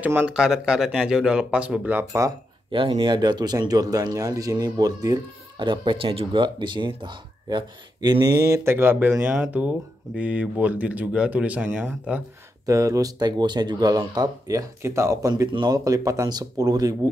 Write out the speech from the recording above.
Cuman karet-karetnya aja udah lepas beberapa ya. Ini ada tulisan Jordannya di sini, bordir, ada patchnya juga di sini tah ya. Ini tag labelnya tuh di bordir juga tulisannya tah. Terus tag washnya juga lengkap ya. Kita open bid 0 kelipatan 10.000.